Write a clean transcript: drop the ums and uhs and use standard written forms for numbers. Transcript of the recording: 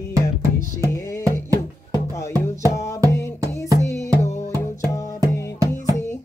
Appreciate you. 'Cause your job ain't easy, though your job ain't easy.